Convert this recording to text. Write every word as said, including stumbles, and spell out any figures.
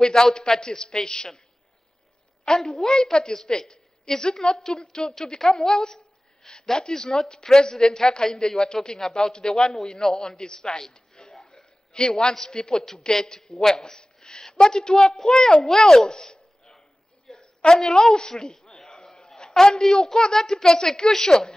Without participation. And why participate? Is it not to, to, to become wealth? That is not President Hakainde you are talking about, the one we know on this side. He wants people to get wealth. But to acquire wealth unlawfully, and you call that persecution.